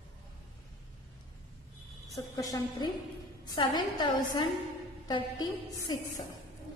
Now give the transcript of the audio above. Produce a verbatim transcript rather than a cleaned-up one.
So question three, seven thousand thirty six.